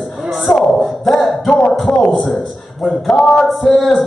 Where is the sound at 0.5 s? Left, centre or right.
Centre.